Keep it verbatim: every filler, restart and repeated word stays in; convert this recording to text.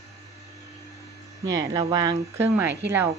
เนี่ยเราวางเครื่องหมายที่เรา